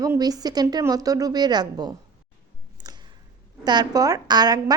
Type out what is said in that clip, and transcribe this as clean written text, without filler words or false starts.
এবং 20 সেকেন্ডের মতো ডুবিয়ে রাখবো। তারপর আর একবার।